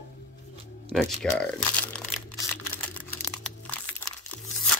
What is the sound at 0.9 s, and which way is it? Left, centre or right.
Crumpling, centre.